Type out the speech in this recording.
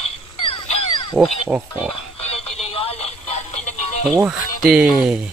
Oh, oh, oh. Wah, te.